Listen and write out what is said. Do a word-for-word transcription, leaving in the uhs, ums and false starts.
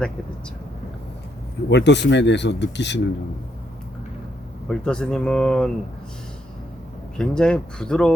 깨닫게 됐죠. 월도 스님에 대해서 느끼시는 점. 월도 스님은 굉장히 부드러운.